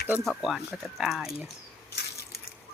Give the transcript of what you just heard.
ต้นผักหวานก็จะตาย